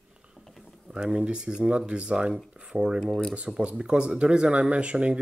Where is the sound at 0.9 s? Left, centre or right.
Right.